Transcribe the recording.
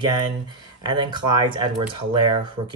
Again. And then Clyde Edwards-Helaire, rookie.